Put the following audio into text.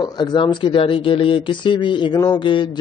Exams की तैयारी के लिए किसी भी इग्नू के।